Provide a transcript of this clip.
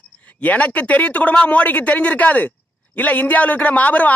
எனக்கு தெரியுது கூடமா மோடிக்கு தெரிஞ்சிருக்காது. இல்ல இந்தியாவில் இருக்கிற மாபெரும்.